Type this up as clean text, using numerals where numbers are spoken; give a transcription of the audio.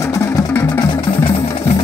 (no speech)